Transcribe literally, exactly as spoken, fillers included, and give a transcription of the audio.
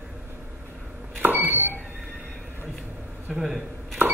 いいっすね。それぐらいで。